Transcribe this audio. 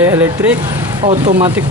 Elektrik, otomatis.